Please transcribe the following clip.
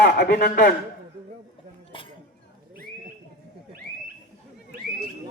अभिनंदन.